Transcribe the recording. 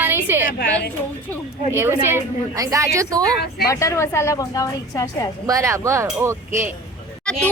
છે એવું છે. અને ગાજુ તું? બટર મસાલા મંગાવવાની ઈચ્છા છે આજે. બરાબર, ઓકે. તું?